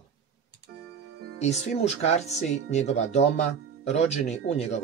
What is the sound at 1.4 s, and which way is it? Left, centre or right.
Speech, left.